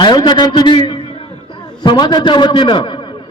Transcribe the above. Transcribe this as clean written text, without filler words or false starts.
आयोजकांचं मी समाजाच्या वतीनं.